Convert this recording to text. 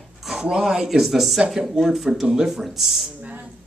Cry is the second word for deliverance. Amen.